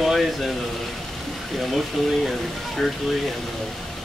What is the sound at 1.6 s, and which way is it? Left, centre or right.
Speech, centre.